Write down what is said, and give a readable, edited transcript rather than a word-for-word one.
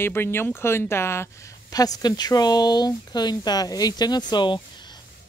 Neighbor ខ្ញុំឃើញតា pest control ឃើញតាអីចឹង so.